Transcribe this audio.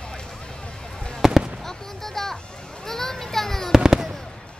あ、本当だ。泥みたいなの飛んでる。